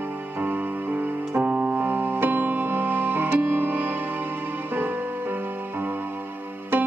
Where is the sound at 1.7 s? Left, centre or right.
Right.